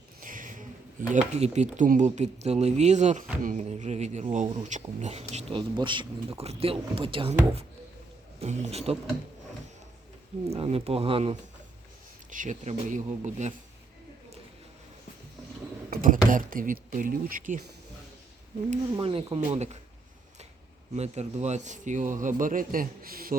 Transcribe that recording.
Як і під тумбу, під телевізор. Вже відірвав ручку, бля. Чи то зборщик не докрутив, потягнув. Стоп. Да, непогано. Ще треба його буде протерти від пилючки. Нормальний комодик. 1,20 м його габарити.